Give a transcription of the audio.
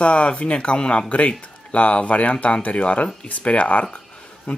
Vine ca un upgrade la varianta anterioară, Xperia Arc, un